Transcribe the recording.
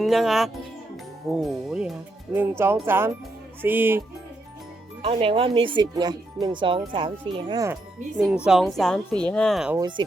นะคะ โอ้โหนี่ค่ะหนึ่งสองสามสี่ เอาไหนว่ามี10ไงหนึ่งสองสามสี่ห้าหนึ่งสองสามสี่ห้าโอ้10